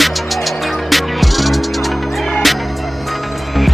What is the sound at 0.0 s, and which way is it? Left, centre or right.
Music, centre.